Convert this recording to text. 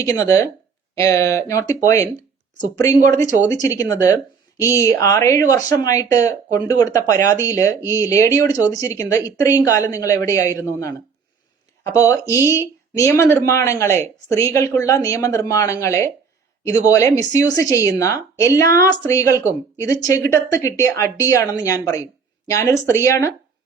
ചോദിച്ചിരിക്കുന്നത്, not the point, supreme കോടതി ചോദിച്ചിരിക്കുന്നത് ഈ 6-7 വർഷമായിട്ട് കൊണ്ടുകൊടുത്ത പരാതിയിൽ ഈ ലേഡിയോട് ചോദിച്ചിരിക്കുന്നത് ഇത്രയും കാലം നിങ്ങൾ എവിടെയായിരുന്നു എന്നാണ്. അപ്പോ ഈ നിയമനിർമ്മാണങ്ങളെ, സ്ത്രീകൾക്കുള്ള നിയമനിർമ്മാണങ്ങളെ ഇതുപോലെ മിസ്യൂസ് ചെയ്യുന്ന എല്ലാ സ്ത്രീകൾക്കും ഇത് ചെകിടത്ത് കിട്ടിയ അടിയാണെന്ന് ഞാൻ പറയും. ഞാനൊരു സ്ത്രീയാണ്.